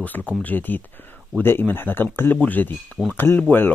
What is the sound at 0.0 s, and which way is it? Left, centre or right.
Speech, left.